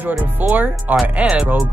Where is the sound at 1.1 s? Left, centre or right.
Centre.